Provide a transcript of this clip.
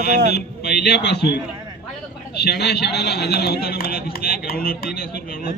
देऊन पहिल्यापासून क्षणा क्षणाला हजर होताना मला दिसलाय. ग्राउंडवर 3 असो, ग्राउंडवर.